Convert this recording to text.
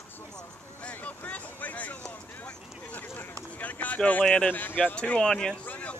Let's go, Landon. You got two on you.